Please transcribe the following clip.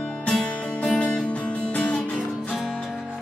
(no speech)